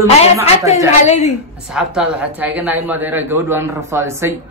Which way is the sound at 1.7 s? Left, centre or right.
Centre.